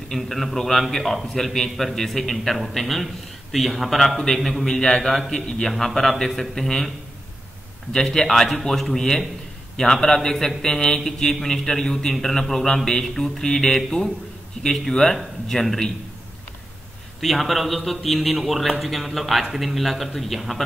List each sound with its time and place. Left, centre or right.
0.1 s a man's voice: centre
7.9 s a man's voice: centre
15.6 s speech: centre
17.2 s speech: centre